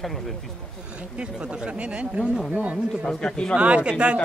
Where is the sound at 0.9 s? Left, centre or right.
Right.